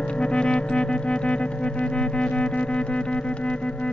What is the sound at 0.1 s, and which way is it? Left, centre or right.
Music, left.